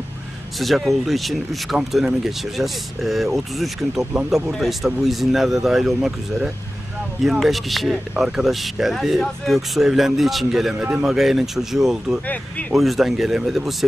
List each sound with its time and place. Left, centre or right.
0.6 s speech: centre
10.8 s a man's voice: centre
11.1 s speech: centre